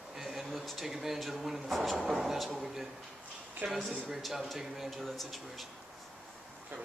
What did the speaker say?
And look to take advantage of the win in the first quarter, and that's what we did. Kevin, Guys did a great job of taking advantage of that situation. Kevin,